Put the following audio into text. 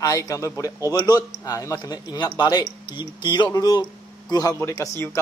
AI kamu boleh overload. Ah, memang kena ingat balik, kira dulu Tuhan boleh kasih you.